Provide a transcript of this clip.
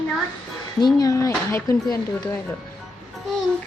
นี่ไงเอาให้เพื่อนๆดูด้วยลูก นี่